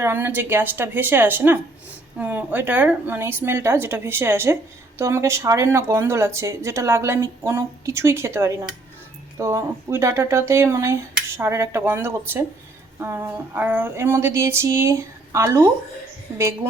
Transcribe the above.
রান্নার যে গ্যাসটা ভেসে আসে না, ওইটার মানে স্মেলটা যেটা ভেসে আসে, তো আমাকে সারের না গন্ধ লাগছে, যেটা লাগলে আমি কোনো কিছুই খেতে পারি না। তো পুঁই ডাঁটাটাতে মানে সারের একটা গন্ধ করছে। আর এর মধ্যে দিয়েছি আলু, বেগুন।